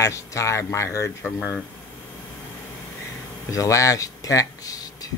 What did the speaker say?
Last time I heard from her was the last text.